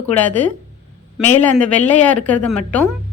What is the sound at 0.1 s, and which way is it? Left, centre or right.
Speech, centre.